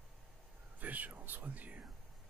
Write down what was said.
visuals with you.